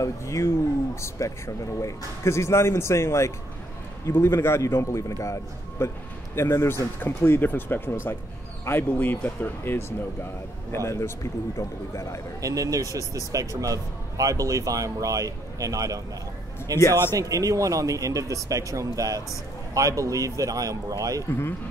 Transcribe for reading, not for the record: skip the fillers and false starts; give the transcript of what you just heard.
U spectrum in a way. Because he's not even saying, like, you believe in a God, you don't believe in a God. And then there's a completely different spectrum. It's like, I believe that there is no God. And then there's people who don't believe that either. And then there's just the spectrum of, I believe I am right, and I don't know. And so I think anyone on the end of the spectrum that's, I believe that I am right,